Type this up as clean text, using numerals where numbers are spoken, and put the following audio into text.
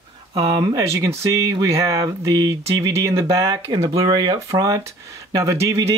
As you can see, we have the DVD in the back and the Blu-ray up front. Now the DVD